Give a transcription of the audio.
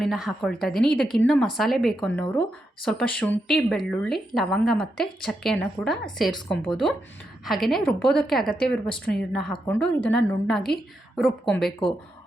ಹಾಕ್ಕೊಳ್ತಾ ಇದ್ದೀನಿ. ಇದಕ್ಕೆ ಇನ್ನೂ ಮಸಾಲೆ ಬೇಕು ಅನ್ನೋರು ಸ್ವಲ್ಪ ಶುಂಠಿ, ಬೆಳ್ಳುಳ್ಳಿ, ಲವಂಗ ಮತ್ತು ಚಕ್ಕೆಯನ್ನು ಕೂಡ ಸೇರಿಸ್ಕೊಬೋದು. ಹಾಗೆಯೇ ರುಬ್ಬೋದಕ್ಕೆ ಅಗತ್ಯವಿರುವಷ್ಟು ನೀರನ್ನ ಹಾಕ್ಕೊಂಡು ಇದನ್ನು ನುಣ್ಣಾಗಿ ರುಬ್ಕೊಬೇಕು.